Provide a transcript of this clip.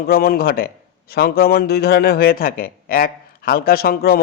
সংক্রমণ ঘটে। সংক্রমণ দুই ধরনের হয়ে থাকে। এক, হালকা সংক্রমণ।